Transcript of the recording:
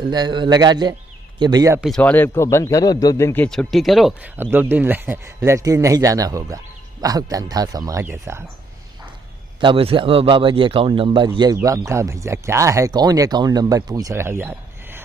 लगा दे कि भैया पिछवाड़े को बंद करो, 2 दिन की छुट्टी करो, अब 2 दिन लैट्रिन नहीं जाना होगा। बहुत अंधा समाज है साहब। तब उसका वो बाबा जी अकाउंट नंबर ये हुआ। हम कहा भैया क्या है, कौन अकाउंट नंबर पूछ रहे हो यार।